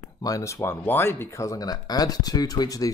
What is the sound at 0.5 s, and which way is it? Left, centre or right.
Speech, left.